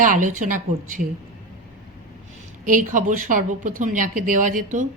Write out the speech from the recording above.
আলোচনা করছে। এই খবর সর্বপ্রথম যাকে দেওয়া যেত।